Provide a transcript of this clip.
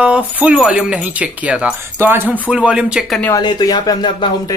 Full volume नहीं check किया था, तो आज हम full volume check करने वाले हैं। तो यहाँ पे हमने अपना होम।